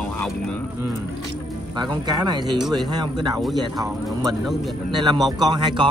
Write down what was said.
Màu hồng nữa. Ừ. Và con cá này thì quý vị thấy không, cái đầu nó dài thòn, mình nó cũng vậy. Này là một con hai con.